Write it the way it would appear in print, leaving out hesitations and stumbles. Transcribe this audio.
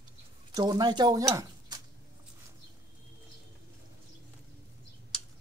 Chồn nai châu nhá.